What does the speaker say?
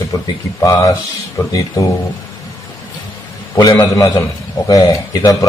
Seperti kipas, seperti itu, boleh macam-macam. Oke, kita.